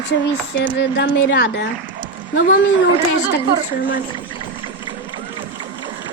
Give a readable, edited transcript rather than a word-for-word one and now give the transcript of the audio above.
Oczywiście, że damy radę. No bo minutę jeszcze tak wytrzymać.